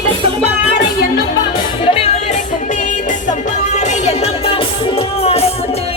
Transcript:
Să moară e. Mare cu mine să moară e. Mare cu.